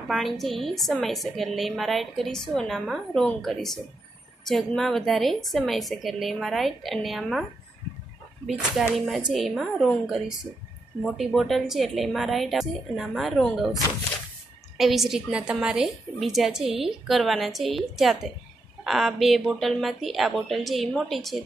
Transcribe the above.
પાણી છે એ સમાઈ શકે એટલે એમાં રાઈટ કરીશું અને આમાં રોંગ કરીશું. જગમાં વધારે સમાઈ શકે એટલે એમાં રાઈટ અને આમાં પિચકારીમાં છે એમાં રોંગ કરીશું. મોટી બોટલ છે એટલે એમાં રાઈટ આવશે અને આમાં રોંગ આવશે. એવી જ રીતના તમારે બીજા છે એ કરવાના છે એ જાતે. આ બે બોટલમાંથી આ બોટલ છે એ મોટી છે.